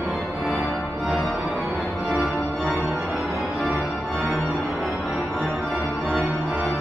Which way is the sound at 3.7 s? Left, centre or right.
Centre.